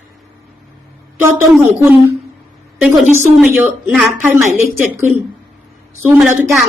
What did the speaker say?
ตัวตนของคุณ เป็นคนที่สู้มาเยอะนะไพ่หมายเลข7ขึ้น สู้มาแล้วทุกอย่าง